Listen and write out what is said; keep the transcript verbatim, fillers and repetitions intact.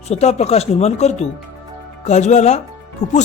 स्वतः प्रकाश निर्माण करतो. काजव्याला फुफ्फुस.